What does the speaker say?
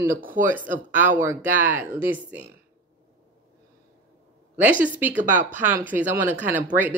In the courts of our God. Listen. Let's just speak about palm trees. I want to kind of break